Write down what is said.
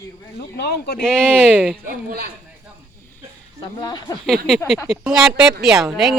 ลูกน้องก็ดี เออ สำราญ ทำงานแป๊บเดียวได้